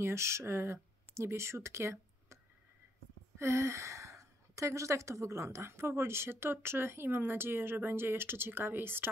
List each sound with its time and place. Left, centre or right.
0.0 s speech: right
3.3 s a woman's voice: right